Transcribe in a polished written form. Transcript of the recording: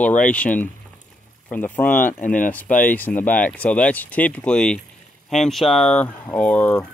Coloration from the front and then a space in the back. So that's typically Hampshire or